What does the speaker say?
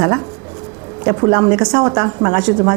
झाला. त्या फुलामध्ये कसा होता मगाशी तुम्हाला.